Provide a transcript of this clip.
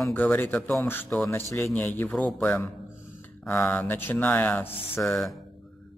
Он говорит о том, что население Европы, начиная с